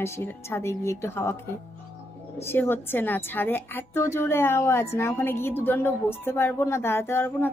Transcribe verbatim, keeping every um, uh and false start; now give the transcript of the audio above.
আসি ছাদে গিয়ে একটু হাওয়া খেয়ে। সে হচ্ছে না, ছাদে এত জোরে আওয়াজ, না ওখানে গিয়ে দুদণ্ড বসতে পারবো না দাঁড়াতে পারবো না।